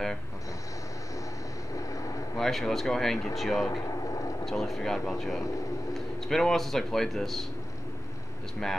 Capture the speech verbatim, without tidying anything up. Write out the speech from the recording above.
There. Okay. Well, actually, let's go ahead and get Jug. I totally forgot about Jug. It's been a while since I played this this map.